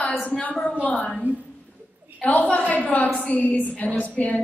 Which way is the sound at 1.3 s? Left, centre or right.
Right.